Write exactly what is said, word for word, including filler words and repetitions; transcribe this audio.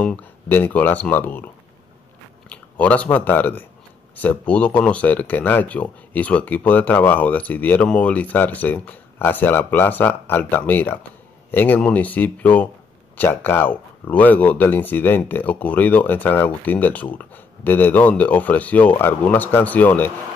De Nicolás Maduro. Horas más tarde, se pudo conocer que Nacho y su equipo de trabajo decidieron movilizarse hacia la Plaza Altamira, en el municipio Chacao, luego del incidente ocurrido en San Agustín del Sur, desde donde ofreció algunas canciones.